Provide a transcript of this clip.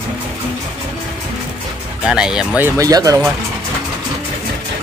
Cá này mới vớt lên luôn ha.